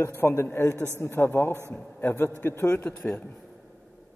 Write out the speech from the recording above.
Wird von den Ältesten verworfen, er wird getötet werden.